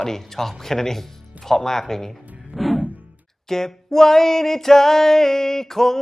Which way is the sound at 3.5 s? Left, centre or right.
Centre.